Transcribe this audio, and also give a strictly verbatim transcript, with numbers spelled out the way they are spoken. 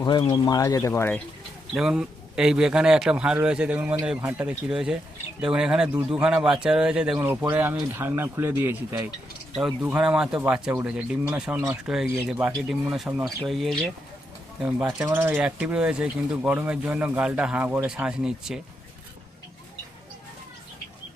হয়ে মারা যেতে পারে। দেখুন এই এখানে একটা ভাঁড় রয়েছে, দেখুন বন্ধুরা এই ভাঁড়টাতে কী রয়েছে। দেখুন এখানে দু দুখানা বাচ্চা রয়েছে। দেখুন ওপরে আমি ঢাকনা খুলে দিয়েছি, তাই তাও দুখানা মাত্র বাচ্চা উঠেছে। ডিমগুলো সব নষ্ট হয়ে গিয়েছে, বাকি ডিমগুলো সব নষ্ট হয়ে গিয়েছে। দেখুন বাচ্চাগুলো অ্যাক্টিভ রয়েছে, কিন্তু গরমের জন্য গালটা হাঁ করে শ্বাস নিচ্ছে।